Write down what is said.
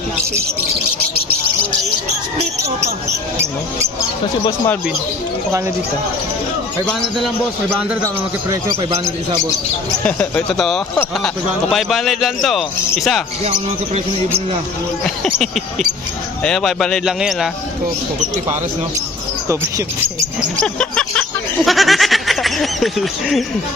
Split opa. Ano? So si Boss Marvin, magkano dito? 500 na lang, boss. 500 ako na magkipresyo. 500 isa, boss. Uy, totoo? Ah, 500. O, 500 lang to. Isa. Hindi ako na magkipresyo ng ibon nila. Ayan, 500 lang yan ha. So, 250 pares, no? 250.